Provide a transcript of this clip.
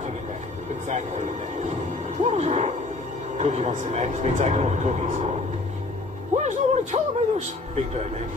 In there. Been taking in there. What is it? Cookie Monster, man. He's been taking all the cookies. Why is nobody telling me this? Big Bird, man.